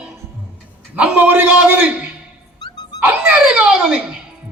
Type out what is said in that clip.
ನಮ್ಮವರಿಗಾಗಲಿ ಅನ್ಯರಿಗಾಗಲಿ.